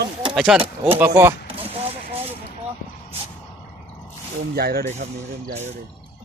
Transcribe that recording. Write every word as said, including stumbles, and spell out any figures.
ปลาช่อนโอ้ปลาคอ เริ่มใหญ่แล้วเลยครับนี่เริ่มใหญ่แล้วเลย